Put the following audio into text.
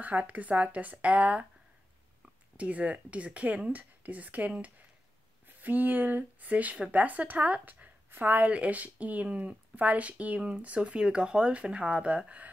Hat gesagt, dass er dieses Kind viel sich verbessert hat, weil ich ihm so viel geholfen habe.